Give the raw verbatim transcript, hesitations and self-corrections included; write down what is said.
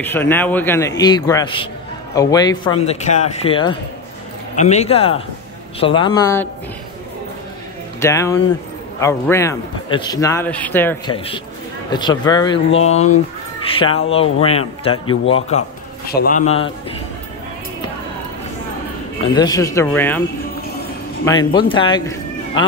So now we're going to egress away from the cashier. Amiga, salamat. Down a ramp. It's not a staircase. It's a very long, shallow ramp that you walk up. Salamat. And this is the ramp. Maayong buntag.